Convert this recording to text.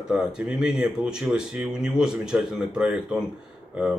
Тем не менее, получилось и у него замечательный проект. Он